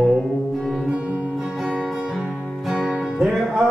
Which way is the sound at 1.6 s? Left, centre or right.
Centre.